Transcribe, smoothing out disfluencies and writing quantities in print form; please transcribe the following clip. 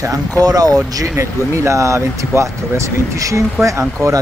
Ancora oggi, nel 2024, quasi 25, ancora.